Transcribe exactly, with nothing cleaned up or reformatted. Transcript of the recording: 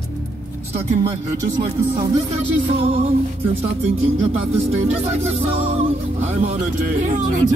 Stuck in my head just like the song, this catchy song. Can't stop thinking about this day, just like the song. I'm on a date.